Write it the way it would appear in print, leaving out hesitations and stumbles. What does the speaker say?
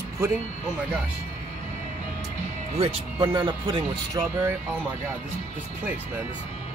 Pudding, oh my gosh. Rich banana pudding with strawberry. Oh my God, this place, man. This.